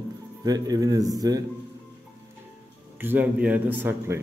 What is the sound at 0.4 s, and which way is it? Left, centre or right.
Speech, centre.